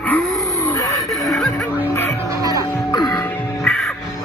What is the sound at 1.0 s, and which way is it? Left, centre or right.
Music, centre.